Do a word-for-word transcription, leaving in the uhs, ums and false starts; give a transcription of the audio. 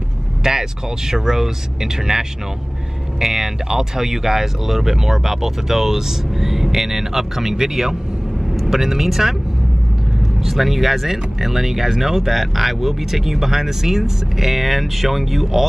That is called Sheroes International. And I'll tell you guys a little bit more about both of those in an upcoming video. But in the meantime, just letting you guys in and letting you guys know that I will be taking you behind the scenes and showing you all.